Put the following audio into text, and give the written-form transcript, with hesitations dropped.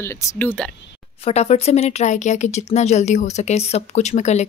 Let's do that. फटाफट से मैंने ट्राई किया कि जितना जल्दी हो सके सब कुछ मैं कलेक्ट।